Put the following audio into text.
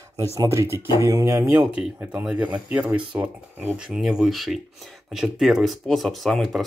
Значит, смотрите, киви у меня мелкий, это, наверное, первый сорт, в общем, не высший. Значит, первый способ, самый простой.